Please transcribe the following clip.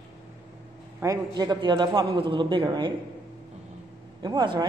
Right, Jacob, the other apartment was a little bigger, right? It was, right?